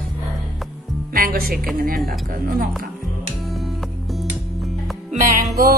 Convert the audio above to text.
Mango shake എങ്ങനെയാണ് ഉണ്ടാക്കുകയെന്ന് നോക്കാം. Mango